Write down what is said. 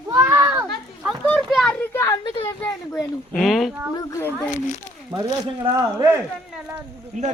அங்க ஒரு கார் இருக்கு, அந்த கலர் தான் எனக்கு வேணும். ப்ளூ கலர் தான் வேணும். மரியாசங்கடா. ஏய். நல்லா இருக்குது. இந்த.